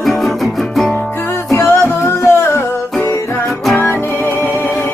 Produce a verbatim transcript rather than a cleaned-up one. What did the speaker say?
'Cause you're the love that I'm running.